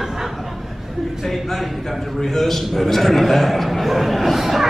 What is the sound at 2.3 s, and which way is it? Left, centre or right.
A man's voice, centre.